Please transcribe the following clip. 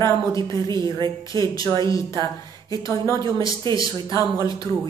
Bramo di perire, cheggio Aita, et ho in odio me stesso et amo altrui.